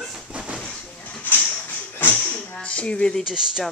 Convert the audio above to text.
She really just jumped.